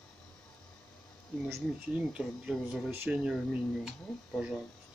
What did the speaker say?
И нажмите Enter для возвращения в меню. Вот, пожалуйста.